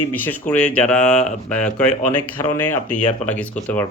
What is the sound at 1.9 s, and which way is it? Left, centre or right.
Speech, left.